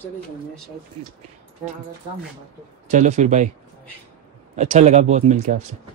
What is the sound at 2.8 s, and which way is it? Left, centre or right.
Speech, centre.